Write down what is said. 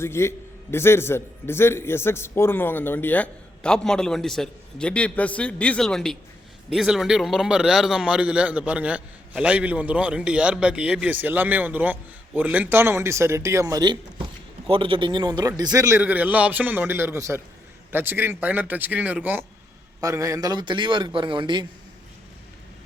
Suzuki Dzire sir. Desire SX 4ன்னுவாங்க இந்த வண்டியை. Top model வண்டி sir. ZDI plus diesel வண்டி. டீசல் வண்டி ரொம்ப ரொம்ப ரேர் தான் மாருதியில். இந்த பாருங்கள், அலாய் வீல் வந்துடும். ரெண்டு air bag, ABS எல்லாமே வந்துடும். ஒரு லென்த்தான வண்டி சார். எர்டிகா மாதிரி quarter jet engine வந்துடும். டிசைரில் இருக்கிற எல்லா ஆப்ஷனும் அந்த வண்டியில் இருக்கும் sir. Touch screen, Pioneer touch screen இருக்கும். பாருங்கள், எந்த அளவுக்கு தெளிவாக இருக்குது பாருங்கள் வண்டி.